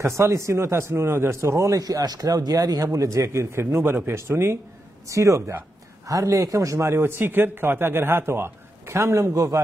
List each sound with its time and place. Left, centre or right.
0.0 s a man's voice: right
1.8 s a man's voice: right